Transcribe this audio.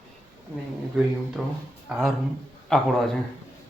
અને જોઈ લો મિત્રો, આ રૂમ આપણો છે.